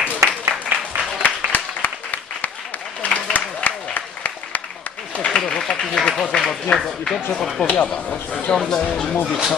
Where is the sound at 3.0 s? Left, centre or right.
Left.